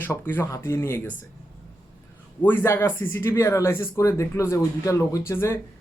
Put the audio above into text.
সব কিছু হাতিয়ে নিয়ে গেছে। ওই জায়গা সিসিটিভি অ্যানালাইসিস করে দেখলো যে ওই দুইটা লোক হচ্ছে যে